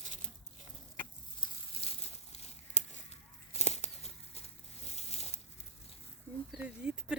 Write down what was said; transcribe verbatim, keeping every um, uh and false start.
Всім привіт,